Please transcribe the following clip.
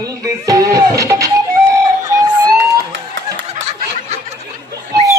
வந்து சேர்.